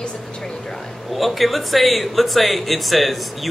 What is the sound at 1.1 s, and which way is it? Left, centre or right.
Speech, centre.